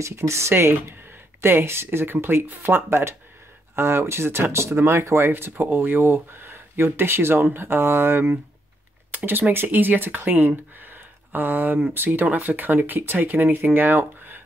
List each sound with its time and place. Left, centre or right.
0.0 s speech: right